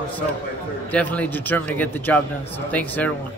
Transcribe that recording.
So definitely determined to get the job done. So thanks, everyone.